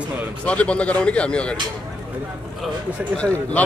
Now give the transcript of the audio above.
सरले बन्द गराउने कि हामी अगाडि बढौँ?